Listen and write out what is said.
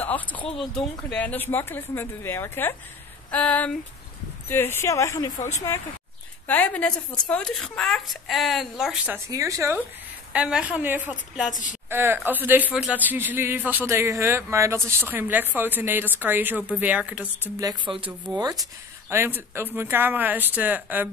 De achtergrond wat donkerder en dat is makkelijker met bewerken. Dus ja, wij gaan nu foto's maken. Wij hebben net even wat foto's gemaakt en Lars staat hier zo. En wij gaan nu even wat laten zien. Als we deze foto laten zien, zullen jullie vast wel denken, huh, maar dat is toch geen black foto? Nee, dat kan je zo bewerken dat het een black foto wordt. Alleen op mijn camera is de